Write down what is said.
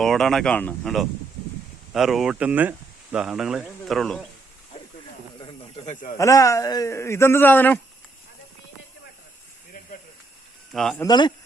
റോഡാണ് കാണുന്നത് കണ്ടോ? ആ റോട്ടിൽ നിന്ന് ഇതാ കണ്ടങ്ങള്, ഇത്രേ ഉള്ളൂ. അല്ല, ഇതെന്ത് സാധനം? ആ, എന്താണ്?